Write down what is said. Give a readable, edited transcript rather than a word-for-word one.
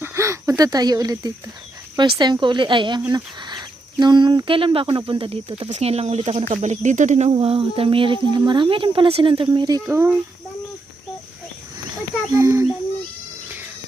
Punta tayo ulit dito. First time ko ulit, ay ano, nung kailan ba ako nagpunta dito? Tapos ngayon lang ulit ako nakabalik dito din. Oh wow, turmeric nila. Marami din pala silang turmeric. Oh.